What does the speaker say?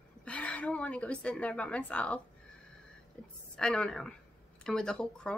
But I don't want to go sitting there by myself. I don't know. And with the whole